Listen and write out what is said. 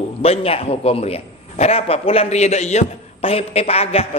Bânnya' hokom rèya. Arapa? Polana rèya dâ' iyâ, pas èpaaga'